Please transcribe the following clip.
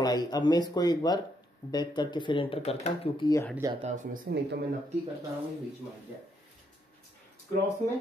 चौड़ाई। अब मैं इसको एक बार बैक करके फिर एंटर करता हूँ क्योंकि ये हट जाता है उसमें से, नहीं तो मैं नपती करता हूँ, बीच में हट जाए। क्रॉस में।